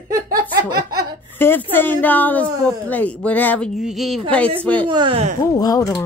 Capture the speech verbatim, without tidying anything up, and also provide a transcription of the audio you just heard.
Fifteen dollars per plate, whatever you can even pay. Come if you want. Ooh, hold on.